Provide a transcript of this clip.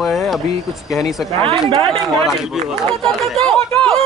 है, अभी कुछ कह नहीं सकते। और आगे।